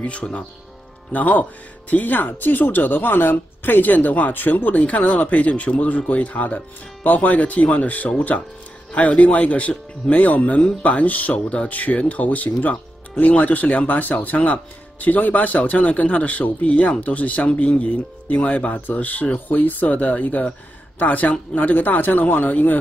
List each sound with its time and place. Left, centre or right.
1.1 s speech: left